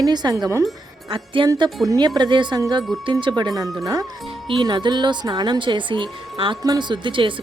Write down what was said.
సంగమం అత్యంత పుణ్య ప్రదేశంగా గుర్తించబడినందున ఈ నదుల్లో స్నానం చేసి ఆత్మను శుద్ధి.